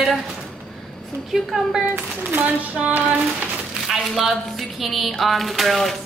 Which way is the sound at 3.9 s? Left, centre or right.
Centre.